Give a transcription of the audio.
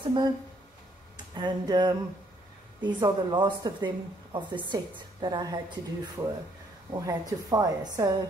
And these are the last of them, of the set that I had to do for her, or had to fire. So.